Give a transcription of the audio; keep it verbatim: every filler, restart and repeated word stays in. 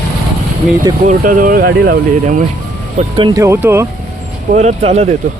मी इथे कोर्टाजवळ गाडी लावली आहे, त्यामुळे पटकन ठेवतो, परत चालत येतो.